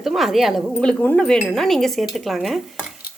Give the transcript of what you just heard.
அதே அளவு உங்களுக்கு இன்னும் வேணும்னா நீங்கள் சேர்த்துக்கலாங்க.